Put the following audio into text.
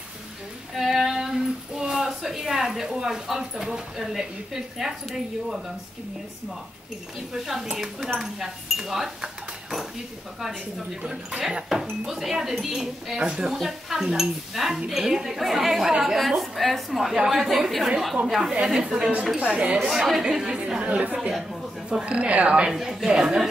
Og så er det òg alt av vårt øl er ufiltrert, så det gir òg ganske mye smak til i forskjellig brennhetsgrad. Ut ifra hva de skal bli brukt til. Og så er det de store pelletsene. Det er Jeg har small, og jeg tenker small. For.